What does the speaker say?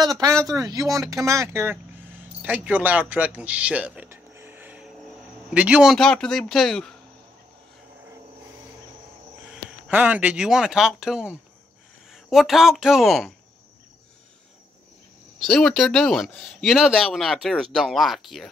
The Panthers, you want to come out here, take your loud truck and shove it. Did you want to talk to them too? Huh? Did you want to talk to them? Well, talk to them. See what they're doing. You know that one out there is don't like you.